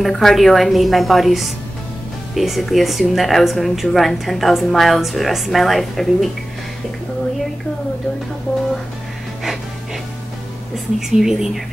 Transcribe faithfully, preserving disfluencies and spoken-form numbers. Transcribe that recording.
The cardio and made my body basically assume that I was going to run ten thousand miles for the rest of my life every week. Like, oh, here we go, don't topple. This makes me really nervous.